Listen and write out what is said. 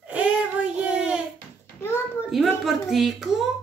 Evo je. Ima portiklu.